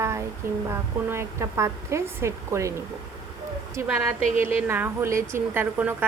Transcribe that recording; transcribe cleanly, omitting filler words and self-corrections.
কিংবা কোনো একটা পাত্রে সেট করে নিব। বানাতে গেলে না হলে চিন্তার কোনো।